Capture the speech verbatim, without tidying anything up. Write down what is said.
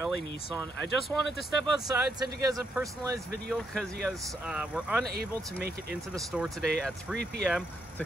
L A Nissan. I just wanted to step outside, send you guys a personalized video because you guys uh, were unable to make it into the store today at three P M to